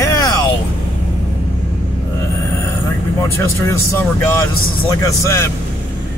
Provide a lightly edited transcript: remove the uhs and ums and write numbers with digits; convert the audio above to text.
Cow. Not gonna be much history this summer, guys. This is, like I said,